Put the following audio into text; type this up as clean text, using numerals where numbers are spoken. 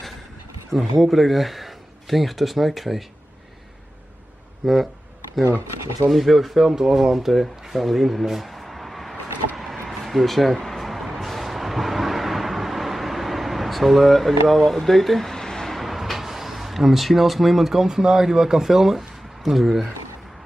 En dan hopen dat ik de ding er tussenuit krijg. Maar ja, er zal niet veel gefilmd worden, want ik ga alleen vandaag. Dus ja. Ik zal jullie wel wat updaten. En misschien als er nog iemand komt vandaag die wat kan filmen, dan doen we dat.